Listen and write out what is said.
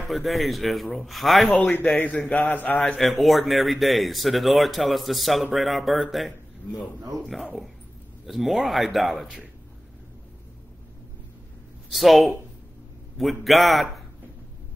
Of days, Israel. High holy days in God's eyes and ordinary days. So did the Lord tell us to celebrate our birthday? No. No. No. There's more idolatry. So with God,